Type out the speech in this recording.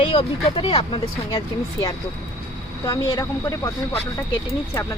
এই অভিজ্ঞতাটাই আপনাদের সঙ্গে আজকে আমি শেয়ার করব। তো আমি এরকম করে প্রথমে পটলটা কেটে নিচ্ছি, আপনাদের।